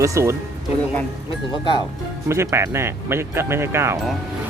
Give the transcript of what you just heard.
รือศูนย์ ตัวเดียวกันไม่ถือว่า9 ไม่ใช่8แน่ ไม่ใช่9 อ๋อ